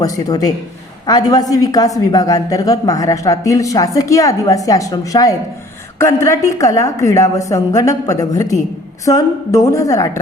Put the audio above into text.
उपस्थित होते. आदिवासी विकास विभागांतर्गत महाराष्ट्रातील शासकीय आदिवासी आश्रमशाळेत कंत्राटी कला, क्रीडा व संगणक पदभरती सन 2018.